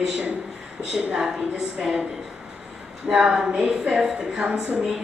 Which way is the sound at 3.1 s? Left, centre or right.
Right.